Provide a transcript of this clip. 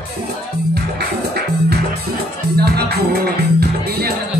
Ndang kabur. Giling.